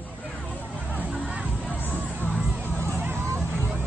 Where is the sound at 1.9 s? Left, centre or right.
Right.